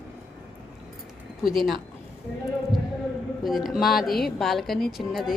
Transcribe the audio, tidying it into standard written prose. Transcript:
పుదీనా. మాది బాల్కనీ చిన్నది.